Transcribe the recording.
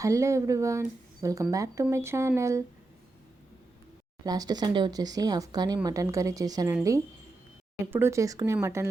Hello everyone, welcome back to my channel. Last Sunday వచ్చేసి Afghani mutton curry చేశానండి. ఎప్పుడూ చేసుకునే మటన్.